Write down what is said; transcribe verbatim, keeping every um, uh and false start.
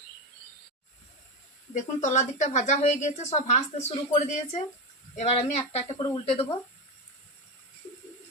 দেখুন তলা দিকটা ভাজা হয়ে গিয়েছে, সব ভাজতে শুরু করে দিয়েছে। এবার আমি একটা একটা করে উল্টে দেবো।